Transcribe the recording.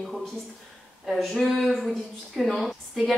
Microkystes, je vous dis tout de suite que non. C'est également